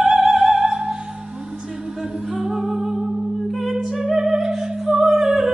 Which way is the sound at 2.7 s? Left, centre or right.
Centre.